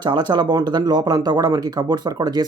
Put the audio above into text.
చాలా చాలా బాగుంటుందండి. లోపలంతా కూడా మనకి కబోర్డ్స్ వర్క్ కూడా చేసి.